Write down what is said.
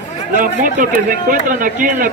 Las motos que se encuentran aquí en la